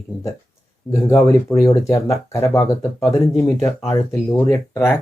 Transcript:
ഗംഗാവലി പുഴയോട് ചേർന്ന കരഭാഗത്ത് 15 മീറ്റർ ആഴത്തിൽ ലോറിയെ ട്രാക്ക്.